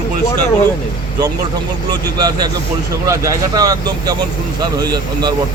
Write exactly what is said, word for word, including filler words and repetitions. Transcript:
পরিষ্কার করুক, জঙ্গল টঙ্গলগুলো যেগুলো আছে একদম পরিষ্কার করা, জায়গাটাও একদম কেমন শুনশান হয়ে যায় সন্ধ্যার পর।